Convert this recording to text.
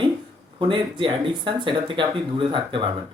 ফোনের যে অ্যাডিকশান সেটা থেকে আপনি দূরে থাকতে পারবেন।